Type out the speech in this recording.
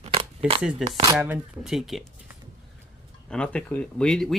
This is the 7th ticket. I don't think we